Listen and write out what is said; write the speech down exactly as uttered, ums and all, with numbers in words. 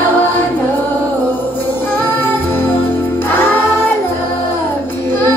I know I love you.